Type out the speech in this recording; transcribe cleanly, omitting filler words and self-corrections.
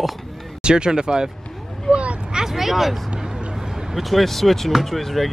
It's your turn to 5. What? Ask Reagan. Which way is switch and which way is regular?